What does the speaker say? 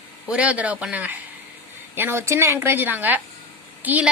ஒரே ஒரு தடவை பண்ணுங்க. ஏன்னா ஒரு சின்ன என்கரேஜ் தாங்க. கீழே.